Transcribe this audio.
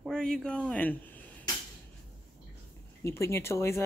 Where are you going? You putting your toys up?